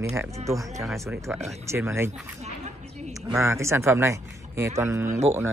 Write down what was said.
Liên hệ với chúng tôi theo hai số điện thoại ở trên màn hình. Và cái sản phẩm này thì toàn bộ là.